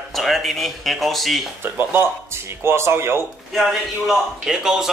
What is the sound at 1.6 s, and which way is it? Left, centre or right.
Speech, right.